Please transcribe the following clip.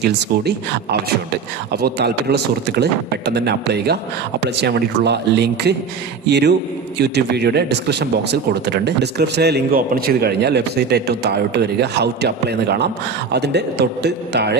Skills കൂടി ആവശ്യമുണ്ട്. അപ്പോൾ താല്പര്യമുള്ള സുഹൃത്തുക്കൾ പെട്ടെന്ന് തന്നെ അപ്ലൈ ചെയ്യുക. അപ്ലൈ ചെയ്യാൻ വേണ്ടിയിട്ടുള്ള ലിങ്ക് ഈ ഒരു യൂട്യൂബ് വീഡിയോയുടെ ഡിസ്ക്രിപ്ഷൻ ബോക്സിൽ കൊടുത്തിട്ടുണ്ട്. ഡിസ്ക്രിപ്ഷനിലെ ലിങ്ക് ഓപ്പൺ ചെയ്ത് കഴിഞ്ഞാൽ വെബ്സൈറ്റ് ഏറ്റവും താഴോട്ട് വരിക, how to apply എന്ന് കാണാം. അതിന്റെ തൊട്ട് താഴെ.